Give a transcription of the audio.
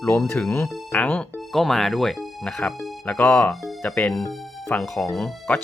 รวมถึงอังก็มาด้วยนะครับ แล้วก็จะเป็นฝั่งของก็